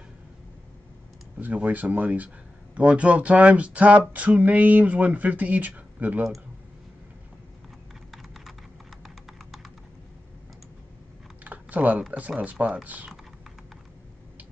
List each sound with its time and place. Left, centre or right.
1.4 s speech: right
8.1 s computer keyboard: centre
9.0 s a sound: centre
11.4 s typing: right
12.1 s speech: right